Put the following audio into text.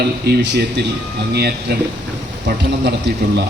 ഈ വിഷയത്തിൽ അങ്ങേയറ്റം പഠനം നടത്തിയിട്ടുള്ള.